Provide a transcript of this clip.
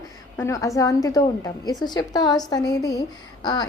మనం అశాంతితో ఉంటాం. ఈ సుషుప్త అవస్థ అనేది.